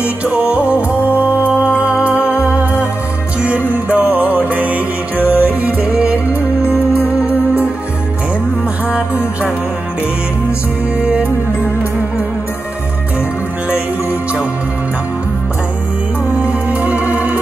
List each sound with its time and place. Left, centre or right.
0.0 s music: right
5.2 s music: left
5.6 s music: right
8.9 s music: right
11.0 s music: centre
16.4 s music: right